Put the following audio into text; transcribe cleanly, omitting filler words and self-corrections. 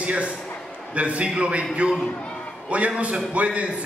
Del siglo XXI. Hoy ya no se pueden.